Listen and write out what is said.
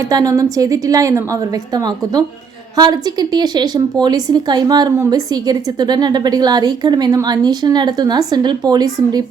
താൻ ഒന്നും ചെയ്തിട്ടില്ല എന്നും അവർ വ്യക്തമാക്കുന്നു. ഹർജി കിട്ടിയ ശേഷം പോലീസിന് കൈമാറും മുമ്പ് സ്വീകരിച്ച തുടർ നടപടികൾ അറിയിക്കണമെന്നും അന്വേഷണം നടത്തുന്ന സെൻട്രൽ പോലീസും.